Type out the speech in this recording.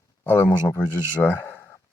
Ale można powiedzieć, że